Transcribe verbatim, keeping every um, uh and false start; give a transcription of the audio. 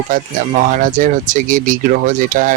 মহারাজের হচ্ছে গিয়ে বিগ্রহ, যেটা।